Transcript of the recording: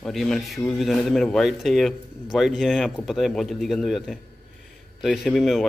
और ये मैंने शूज़ भी धोने थे, मेरे वाइट थे, ये वाइट ये हैं, आपको पता है बहुत जल्दी गंदे हो जाते हैं, तो इसे भी मैं।